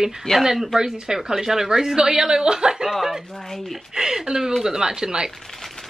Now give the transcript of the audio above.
Yeah. And then Rosie's favourite colour is yellow. Rosie's got a yellow one. Oh, mate. And then we've all got the matching like.